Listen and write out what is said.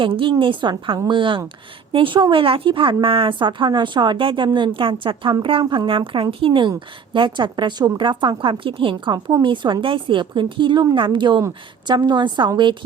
อย่างยิ่งในส่วนผังเมือง ในช่วงเวลาที่ผ่านมา สทนช ได้ดำเนินการจัดทำร่างผังน้ำครั้งที่ 1 และจัดประชุมรับฟังความคิดเห็นของผู้มีส่วนได้เสียพื้นที่ลุ่มน้ำยมจำนวน 2 เวที